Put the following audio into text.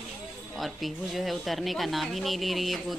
और पीहू जो है उतरने का नाम ही नहीं ले रही है गोद।